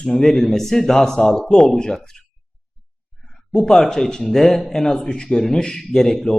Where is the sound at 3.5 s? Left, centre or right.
Centre.